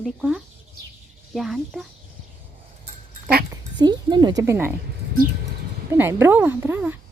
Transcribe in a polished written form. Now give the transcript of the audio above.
ดีกว่า อย่าหันตา กัดสิแล้วหนูจะไปไหน ไปไหน Brava, brava.